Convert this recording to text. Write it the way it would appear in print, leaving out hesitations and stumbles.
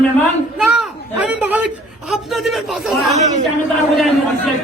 মেহমান। না, আমি মালিক, আপনি দিবেন 5000। আমি দিছি, আমি তার বোঝাই দিছি।